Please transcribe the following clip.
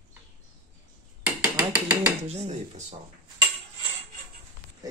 Ai, que lindo, gente. Isso aí, pessoal.